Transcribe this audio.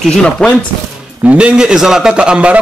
Toujours na pointe ndenge ezala kaka ambara.